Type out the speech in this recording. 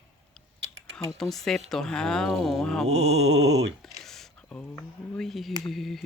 เฮาต้องเซฟตั๋วเฮา โอ้ย โอ้ย